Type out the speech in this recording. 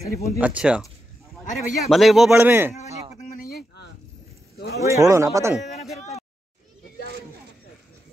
अच्छा। अरे भैया मतलब वो बड़ में है, छोड़ो ना पतंग।